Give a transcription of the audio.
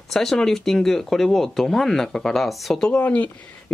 最初のリフティング、これをど真ん中から外側に